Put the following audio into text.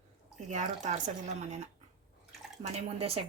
ಈಗ ಯಾರೂ ತಾರ್ಸೋದಿಲ್ಲ ಮನೇನ. ಮನೆ ಮುಂದೆ.